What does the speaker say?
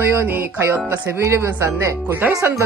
のように通ったセブンイレブンさんね、これ第3弾。